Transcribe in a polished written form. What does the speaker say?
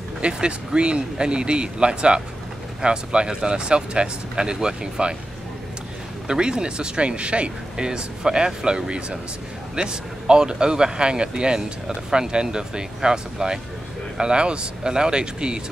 If this green LED lights up, the power supply has done a self-test and is working fine. The reason it's a strange shape is for airflow reasons. This odd overhang at the end, at the front end of the power supply, allowed HP to